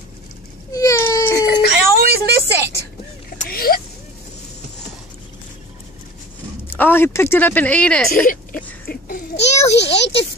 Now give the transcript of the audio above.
Yay! I always miss it. Oh, he picked it up and ate it. Ew, he ate the